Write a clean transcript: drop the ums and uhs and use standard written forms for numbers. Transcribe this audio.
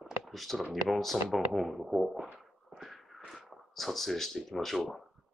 そしたら2番3番ホームの方、撮影していきましょう。